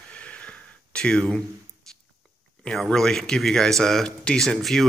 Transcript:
to, you know, really give you guys a decent view